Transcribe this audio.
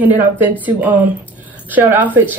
And then I'm going to show the outfit.